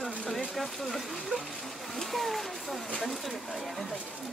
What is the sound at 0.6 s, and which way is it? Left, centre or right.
Speech, centre.